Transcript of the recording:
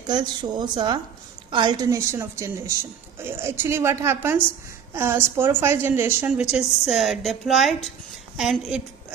Shows a alternation of generation. Actually what happens, sporophyte generation, which is diploid, and it